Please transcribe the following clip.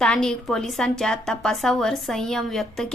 स्थानिक पोलिसांच्या तपासावर संयम व्यक्त.